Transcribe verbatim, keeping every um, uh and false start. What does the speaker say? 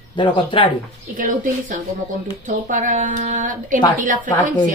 De lo contrario. ¿Y que lo utilizan como conductor para emitir la frecuencia?